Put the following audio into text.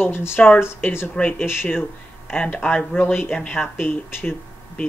Golden Stars. It is a great issue, and I really am happy to be